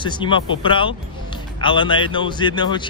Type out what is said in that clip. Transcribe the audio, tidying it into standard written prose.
Se s nima popral, ale najednou z jednoho.